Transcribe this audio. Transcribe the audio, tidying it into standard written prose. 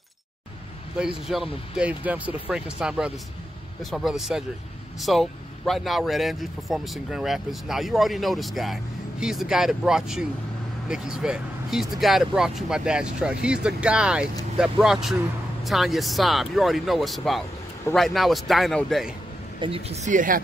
Ladies and gentlemen, Dave Demps of the Frankenstein Brothers. This is my brother Cedric. So right now we're at Andrew's Performance in Grand Rapids. Now you already know this guy. He's the guy that brought you Nikki's Vet. He's the guy that brought you my dad's truck. He's the guy that brought you Tanya's Saab. You already know what's about. But right now it's Dyno Day, and you can see it happen.